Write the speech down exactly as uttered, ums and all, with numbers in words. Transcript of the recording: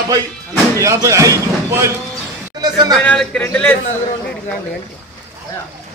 యాభై యాభై ఐదు రూపాయలు. డెబ్బై నాలుగు రెండు లేదు.